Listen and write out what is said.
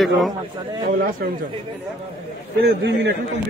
अब last round छ, त्यसले 2 मिनटमा।